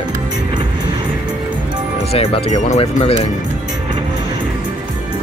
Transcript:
I say, about to get one away from everything.